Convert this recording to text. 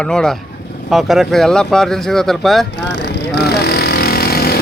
ನೋಡ, ಹಾಂ, ಕರೆಕ್ಟ್. ಎಲ್ಲ ಪ್ಲಾಟ್ ಸಿಗತ್ತಲ್ಪ. ಹಾಂ.